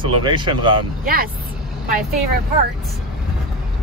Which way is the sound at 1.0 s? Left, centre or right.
Right.